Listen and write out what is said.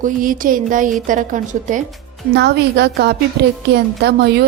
ಈಚೆಯಿಂದ ಈ ತರ ಕಾಣಿಸುತ್ತೆ. ನಾವೀಗ ಕಾಫಿ ಬ್ರೇಕ್ಗೆ ಅಂತ ಮಯೂರ್.